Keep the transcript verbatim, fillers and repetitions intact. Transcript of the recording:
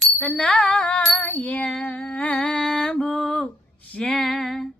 သနာယံဘူယံ။